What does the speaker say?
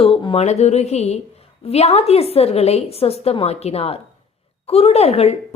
மனதுருகி வியாதியஸ்தர்களை சொஸ்தமாக்கினார். குருடர்கள்